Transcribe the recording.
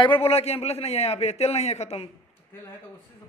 Driver बोला कि ambulance नहीं है यहाँ पे, तेल नहीं है, खत्म। तेल है तो उससे।